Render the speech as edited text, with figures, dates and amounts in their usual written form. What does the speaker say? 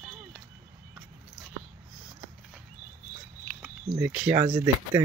देखिए आज देखते हैं।